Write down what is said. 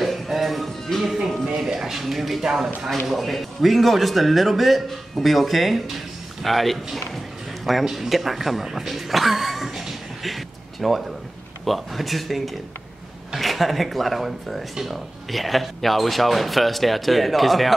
Do you think maybe I should move it down a tiny little bit? We can go just a little bit, we'll be okay. Alrighty. Get that camera out of my face. Do you know what, Dylan? What? I'm just thinking, I'm kind of glad I went first, you know? Yeah. Yeah, I wish I went first now too, because now